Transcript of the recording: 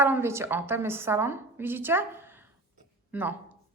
Salon, wiecie, o, tam jest salon, widzicie? No.